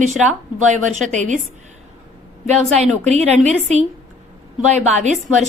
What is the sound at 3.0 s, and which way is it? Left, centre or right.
A woman's voice, right.